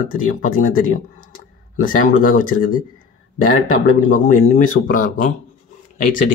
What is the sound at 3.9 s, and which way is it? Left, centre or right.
Speech, left.